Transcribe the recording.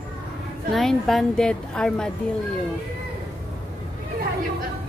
Nine-banded armadillo.